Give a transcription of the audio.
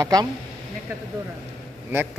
Nakam? Neka Todora. Neka.